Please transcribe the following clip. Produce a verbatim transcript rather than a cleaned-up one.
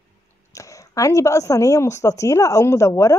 عندي بقى صينية مستطيلة أو مدورة.